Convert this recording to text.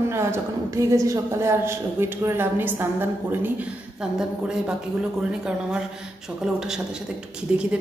যখন উঠেই গেছি সকালে, আর ওয়েট করে লাভ নেই, স্নান দান করে নিই, স্নান দান করে বাকিগুলো করে নিই, কারণ আমার সকালে ওঠার সাথে সাথে একটু খিদে খিদে।